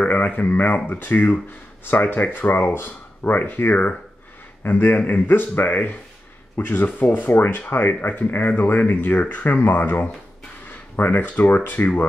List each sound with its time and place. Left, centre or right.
0.0 s speech: left